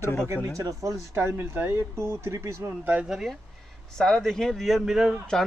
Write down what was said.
के नीचे रफल स्टाइल मिलता है, ये 2-3 पीस में मिलता है सर। ये सारा देखिए रियर मिरर।